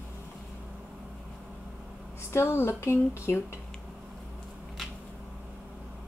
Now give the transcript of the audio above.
Still looking cute.